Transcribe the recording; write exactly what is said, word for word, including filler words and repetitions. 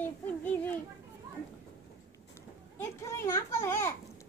एक ठो यहाँ पर है।